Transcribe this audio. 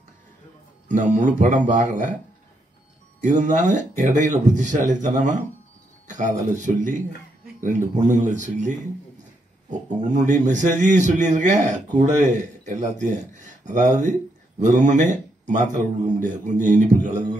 நான் முழு படம் பார்க்கல, இருந்தாலும் இடையில புத்திசாலித்தனமாக காதலை சொல்லி ரெண்டு பொண்ணுங்களை சொல்லி உன்னுடைய மெசேஜையும் சொல்லியிருக்கேன் கூடவே எல்லாத்தையும். அதாவது வெறுமனே மாத்திரை கொடுக்க முடியாது, கொஞ்சம் இனிப்பு கலந்து.